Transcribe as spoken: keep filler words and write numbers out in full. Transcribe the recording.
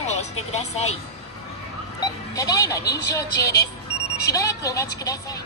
を押してください。ただいま認証中です。しばらくお待ちください。